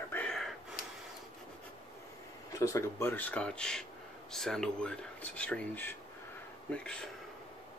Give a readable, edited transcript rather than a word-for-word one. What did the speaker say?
Beer. So it's like a butterscotch sandalwood. It's a strange mix.